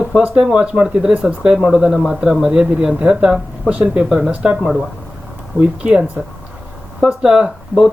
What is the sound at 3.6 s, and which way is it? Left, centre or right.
Speech, right.